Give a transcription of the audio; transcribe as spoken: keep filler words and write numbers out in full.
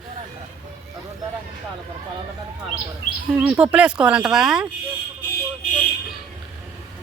రెండో రకం పాలకూర, పొలాల మీద పాలకూర. ఉహు, పప్పులు వేసుకోవాలంటవా?